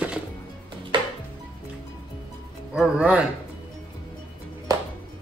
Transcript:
All right.